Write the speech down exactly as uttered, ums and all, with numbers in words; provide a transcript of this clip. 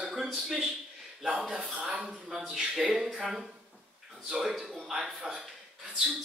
Künstlich? Lauter Fragen, die man sich stellen kann und sollte, um einfach dazu